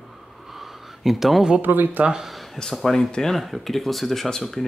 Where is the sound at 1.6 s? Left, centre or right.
Right.